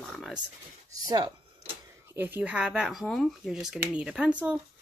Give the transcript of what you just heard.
Llamas. So if you have at home, you're just going to need a pencil.